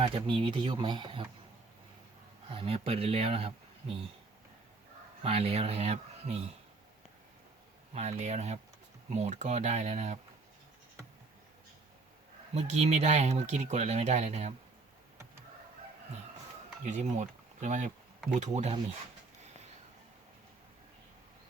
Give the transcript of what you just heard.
จะมีวิทยุไหมครับ เนี่ยเปิดได้แล้วนะครับ นี่ มาแล้วนะครับ นี่ มาแล้วนะครับ โหมดก็ได้แล้วนะครับ เมื่อกี้ไม่ได้นะเมื่อกี้นี่กดอะไรไม่ได้เลยนะครับ นี่อยู่ที่โหมดหรือว่าบลูทูธนะครับนี่